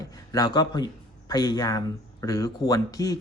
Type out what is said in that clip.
เราก็พยายามหรือควรที่